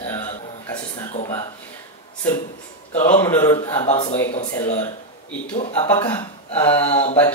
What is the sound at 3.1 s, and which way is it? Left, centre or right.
Speech, centre.